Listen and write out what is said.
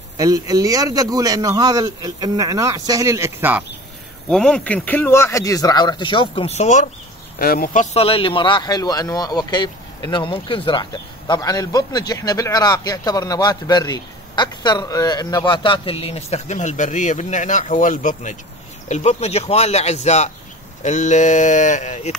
اللي أريد أقوله انه هذا النعناع سهل الاكثار وممكن كل واحد يزرعه، وراح اشوفكم صور مفصلة لمراحل وأنواع وكيف انه ممكن زراعته. طبعا البطنج إحنا بالعراق يعتبر نبات بري، أكثر النباتات اللي نستخدمها البرية بالنعناع هو البطنج. البطنج اخوان الأعزاء.